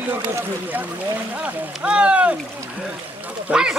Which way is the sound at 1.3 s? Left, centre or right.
Centre.